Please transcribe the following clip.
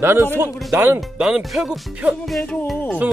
나는 펴고 20개 해줘.